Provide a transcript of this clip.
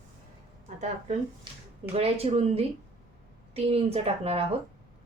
आता आपण गळ्याची रुंदी 3 इंच टाकणार आहोत.